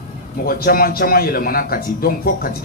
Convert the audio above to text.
Mɔgɔ caman caman yɛlɛmana Kati, donc fo Kati.